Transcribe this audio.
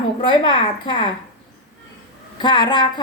600 บาทค่ะ ค่ะราคา